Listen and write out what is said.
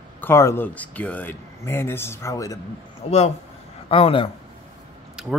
Car looks good. Man, this is probably the, well, I don't know. We're